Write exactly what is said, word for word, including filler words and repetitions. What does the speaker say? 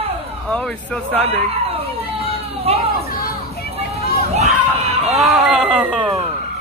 Oh, he's still standing. Oh!